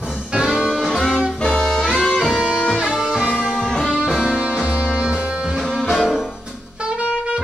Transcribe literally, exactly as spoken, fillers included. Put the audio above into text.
(no speech)